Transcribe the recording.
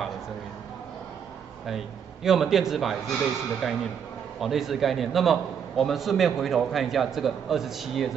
的声音，哎，因为我们电磁法也是类似的概念，哦，类似的概念。那么我们顺便回头看一下这个27页。